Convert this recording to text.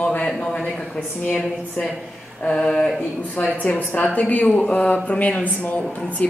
Nove nekakve smjernice i u stvari cijelu strategiju. Promijenili smo u principu.